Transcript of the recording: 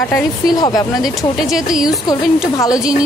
Buttery feel হবে। আপনাদের ঠোঁটে যেহেতু ইউজ করবেন, একটু ভালো জিনিস।